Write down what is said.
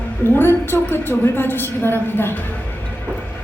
오른쪽 끝쪽을 봐주시기 바랍니다.